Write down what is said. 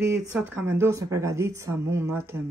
Sot kam vendosur me përgatit samuna të.